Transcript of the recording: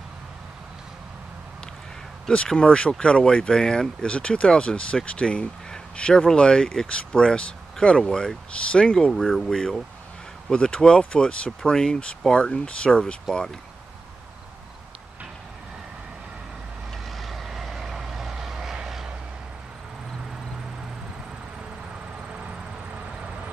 This commercial cutaway van is a 2016 Chevrolet Express Cutaway single rear wheel with a 12-foot Supreme Spartan service body.